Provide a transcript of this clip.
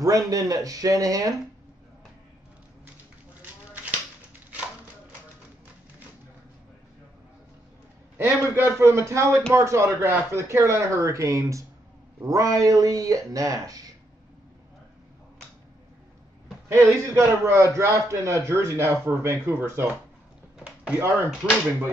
Brendan Shanahan. And we've got for the Metallic Marks autograph for the Carolina Hurricanes, Riley Nash. Hey, at least he's got a draft and a jersey now for Vancouver, so we are improving, but